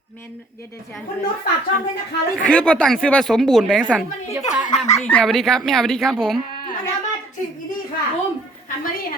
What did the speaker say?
แม่นเดี๋ยวเดี๋ยว คุณนุชฝากช่องด้วยนะคะ คือพอตั้งซื้อว่าสมบูรณ์แบงสัน อย่าปะนำนี่ แม่สวัสดีครับแม่สวัสดีครับผม มาดามาฉีดอีนี่ค่ะ บุ้มหันมานี่